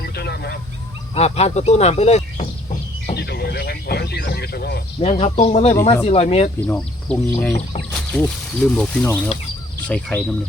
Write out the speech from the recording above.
ผ่านประตูน้ำไปเลย แม่นครับตรงมาเลยประมาณ 400 เมตร พี่น้องพวกนี้ไงโอ้ลืมบอกพี่น้องนะครับ ใส่ไข่น้ำเลย